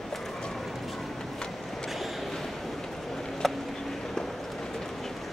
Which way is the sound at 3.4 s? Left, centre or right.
Centre.